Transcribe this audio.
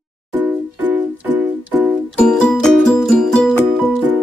(no speech)